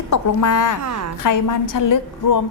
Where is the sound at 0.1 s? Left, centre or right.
Left.